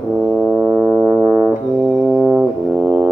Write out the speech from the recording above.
(no speech)